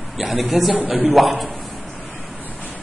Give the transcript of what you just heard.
يعني الجهاز ياخد IP لوحده.